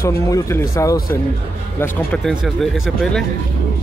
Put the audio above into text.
Son muy utilizados en las competencias de SPL.